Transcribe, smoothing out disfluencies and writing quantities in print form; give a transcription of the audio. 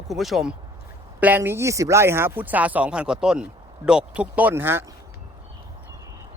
คุณผู้ชม แปลงนี้ 20 ไร่ฮะ พุทรา2,000 กว่าต้น ดกทุกต้นฮะ